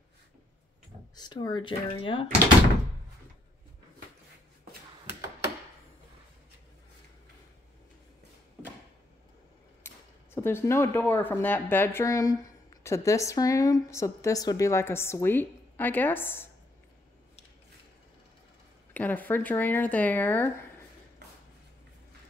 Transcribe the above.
Storage area. So there's no door from that bedroom to this room. So this would be like a suite, I guess. Got a refrigerator there.